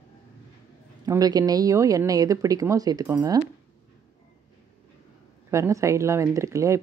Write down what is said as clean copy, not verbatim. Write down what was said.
உங்களுக்கு நெய்யோ எண்ணெய் எது பிடிக்குமோ சேர்த்துக்கோங்க. பாருங்கள், சைடெலாம் வெந்திருக்கு இல்லையா?